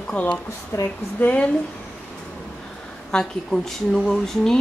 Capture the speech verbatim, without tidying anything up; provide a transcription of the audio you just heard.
Eu coloco os trecos dele. Aqui continua os ninhos.